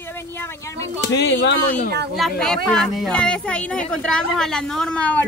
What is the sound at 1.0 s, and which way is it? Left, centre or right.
Speech, left.